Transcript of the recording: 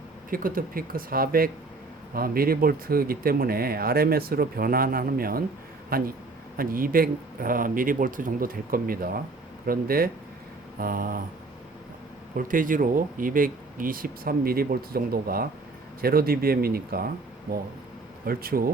Peak to peak 400 mV이기 때문에 RMS로 변환하면 한 200 mV 정도 될 겁니다. 그런데 voltage로 223 mV 정도가 0 dBm이니까 뭐 얼추.